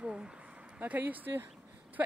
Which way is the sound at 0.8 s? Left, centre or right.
Right.